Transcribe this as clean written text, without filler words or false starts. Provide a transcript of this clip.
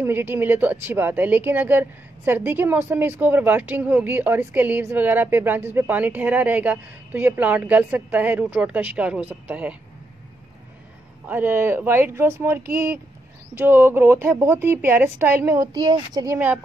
Humidity मिले तो अच्छी बात है, लेकिन अगर सर्दी के मौसम में इसको ओवर वाटरिंग होगी और इसके लीव्स वगैरह पे, ब्रांचेस पे पानी ठहरा रहेगा तो ये प्लांट गल सकता है, रूट रॉट का शिकार हो सकता है। और वाइट ग्रोसमोर की जो ग्रोथ है बहुत ही प्यारे स्टाइल में होती है। चलिए मैं आपको